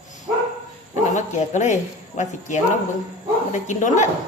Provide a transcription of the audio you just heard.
เพิ่นเอามาแจกก็เลยว่าสิแกงลองเบิ่ง บ่ได้กินโดนละ